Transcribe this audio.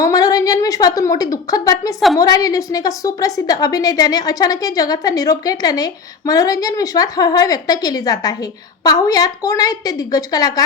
मनोरंजन विश्वातून मोठी दुःखद बातमी समोर आलेली असून एका सुप्रसिद्ध अभिनेत्याने अचानक या जगाचा निरोप घेतल्याने मनोरंजन विश्वात हळहळ व्यक्त केली जात आहे. पाहुयात कोण आहेत ते दिग्गज कलाकार.